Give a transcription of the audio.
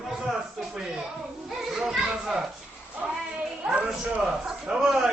Назад ступи. Крок назад. Хорошо. Давай.